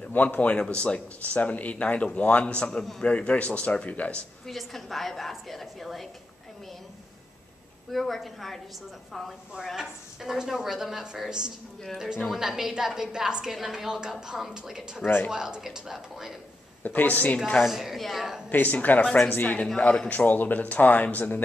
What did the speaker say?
At one point, it was like 7, 8, 9 to 1, something very, very slow start for you guys. We just couldn't buy a basket, I feel like. I mean, we were working hard, it just wasn't falling for us. And there was no rhythm at first. Yeah. There's no one that made that big basket, and then we all got pumped. Like, it took us a while to get to that point. The pace seemed kind of frenzied and out of control a little bit at times, and then.